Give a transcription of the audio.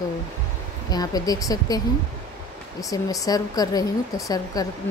तो यहाँ पे देख सकते हैं इसे मैं सर्व कर रही हूँ। तो सर्व कर।